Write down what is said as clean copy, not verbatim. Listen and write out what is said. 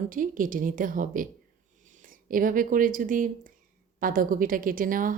কেটে নিতে হবে। এভাবে করে যদি পাতাকপিটা কেটে নেওয়া।